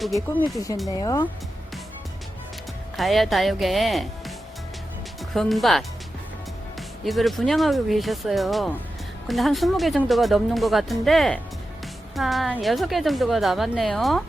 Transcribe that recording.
예쁘게 꾸며주셨네요. 가야 다육의 금밭 이거를 분양하고 계셨어요. 근데 한 20개 정도가 넘는 것 같은데 한 6개 정도가 남았네요.